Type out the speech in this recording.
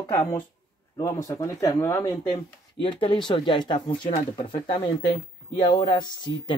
Colocamos, lo vamos a conectar nuevamente y el televisor ya está funcionando perfectamente. Y ahora sí.